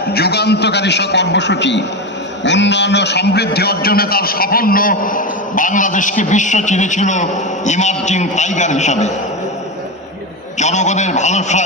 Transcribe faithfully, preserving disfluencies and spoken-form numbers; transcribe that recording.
যুগান্তকারী সব কর্মসূচি, উন্নয়ন ও সমৃদ্ধি অর্জনে তার সাফল্য বাংলাদেশকে বিশ্ব চিনেছিল ইমার্জিং টাইগার হিসাবে। জনগণের ভরসা।